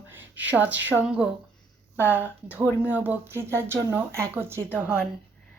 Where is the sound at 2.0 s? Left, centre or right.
Right.